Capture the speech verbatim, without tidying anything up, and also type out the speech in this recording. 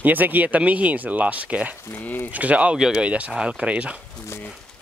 Ja sekin, että mihin se laskee. Niin. Koska se aukiokin on itsessään helkkari iso. Niin.